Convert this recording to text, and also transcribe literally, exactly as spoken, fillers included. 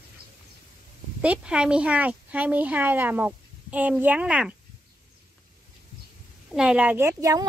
Tiếp hai mươi hai, hai mươi hai là một em dáng nằm. Này là ghép giống.